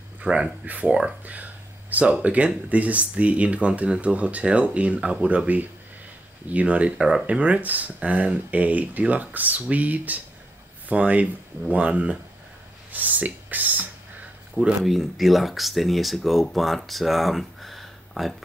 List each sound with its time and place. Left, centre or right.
0.2 s speech: centre
0.7 s speech: right
1.2 s a sound: right
2.2 s speech: right
14.8 s speech: centre